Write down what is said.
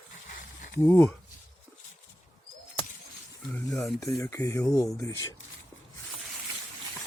Гляньте, який Голдріч.